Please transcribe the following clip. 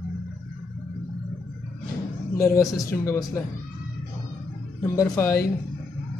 Nervous system का मसला है। नंबर 5।